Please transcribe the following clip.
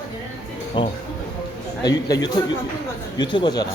어. 나 유튜버잖아.